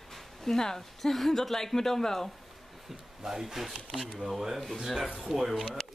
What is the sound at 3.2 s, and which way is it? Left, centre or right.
Speech, centre.